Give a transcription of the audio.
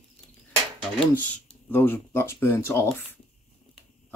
Now once that's burnt off,